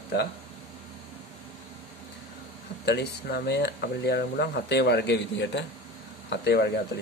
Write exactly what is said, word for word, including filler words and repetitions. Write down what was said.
හතළිස් නවය අපිට ලියා ගන්න පුළුවන් හතේ වර්ගය විදිහට. හතේ වර්ගය.